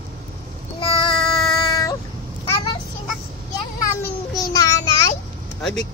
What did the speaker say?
Ng parang sinakyan namin ni Nanay. Ay, Big.